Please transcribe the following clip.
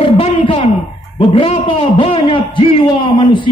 Korbankan beberapa banyak jiwa manusia.